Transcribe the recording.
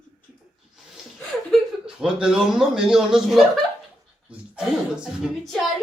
Çıkart telefonundan beni yalnız bırak. Kız gitsene kız. Annemi çağır.